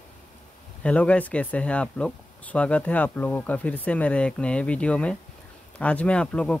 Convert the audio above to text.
Hello guys, कैसे हैं आप लोग। स्वागत है आप लोगों का फिर से मेरे एक नए वीडियो में। आज मैं आप लोगों